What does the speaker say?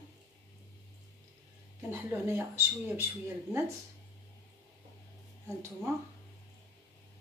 كنحلو هنايا شوية بشوية البنات، هانتوما.